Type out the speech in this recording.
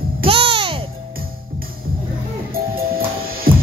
Good.